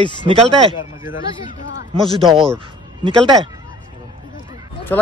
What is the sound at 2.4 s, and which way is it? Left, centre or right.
Speech, centre.